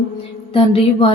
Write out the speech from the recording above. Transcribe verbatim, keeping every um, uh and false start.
తండ్రి వారి.